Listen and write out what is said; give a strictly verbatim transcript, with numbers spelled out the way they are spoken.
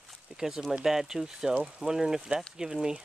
because of my bad tooth still. I'm wondering if that's given me